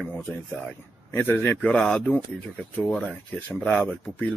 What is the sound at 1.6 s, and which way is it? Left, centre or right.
Speech, centre.